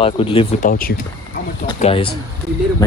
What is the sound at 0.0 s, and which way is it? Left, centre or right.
Speech, centre.